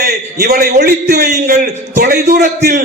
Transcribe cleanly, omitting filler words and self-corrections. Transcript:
இவளை ஒழித்து வையுங்கள், தொலைதூரத்தில்.